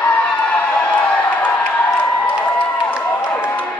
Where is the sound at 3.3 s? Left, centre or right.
Left.